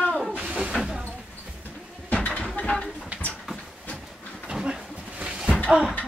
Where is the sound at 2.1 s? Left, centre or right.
Left.